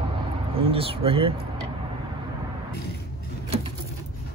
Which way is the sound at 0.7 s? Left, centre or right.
Centre.